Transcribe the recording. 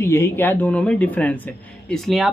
यही क्या है, दोनों में डिफरेंस है। इसलिए आप।